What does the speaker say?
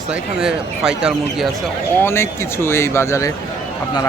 এখানে ফাইটার মুরগি আছে, অনেক কিছু এই বাজারে আপনারা।